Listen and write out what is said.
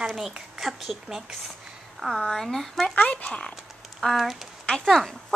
How to make cupcake mix on my iPad or iPhone.